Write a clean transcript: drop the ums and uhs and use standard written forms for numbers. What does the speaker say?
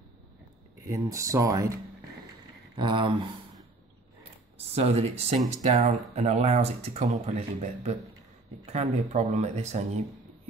inside so that it sinks down and allows it to come up a little bit, but it can be a problem at this end.